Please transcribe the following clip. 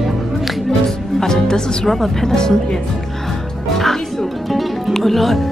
Warte, das ist Robert Pattinson? Yes. Ah. Oh lol.